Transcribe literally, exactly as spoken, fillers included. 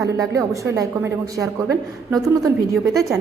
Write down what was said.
ভালো লাগলে অবশ্যই লাইক, কমেন্ট এবং শেয়ার করবেন। নতুন নতুন ভিডিও পেতে চ্যানেল।